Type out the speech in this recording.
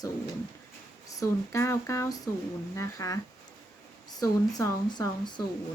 0 0990 นะคะ 0220